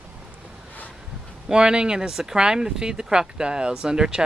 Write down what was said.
Warning, it is a crime to feed the crocodiles under